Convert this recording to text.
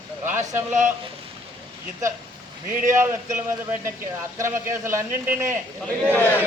రాష్ట్రంలో మీడియా వ్యక్తుల మీద పెట్టిన అక్రమ కేసులన్నింటినీ.